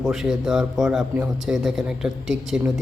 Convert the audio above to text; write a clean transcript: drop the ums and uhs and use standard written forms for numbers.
বসিয়ে দেওয়ার পর আপনি হচ্ছে দেখেন একটা টিক চিহ্ন।